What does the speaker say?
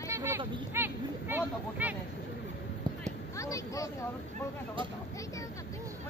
わかった。大体わかった。